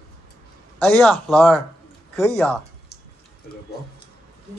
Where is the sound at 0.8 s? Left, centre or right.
Centre.